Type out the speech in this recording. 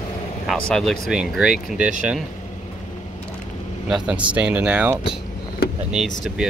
Outside looks to be in great condition. Nothing standing out that needs to be